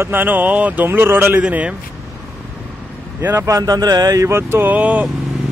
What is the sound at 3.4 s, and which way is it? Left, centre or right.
Speech, right.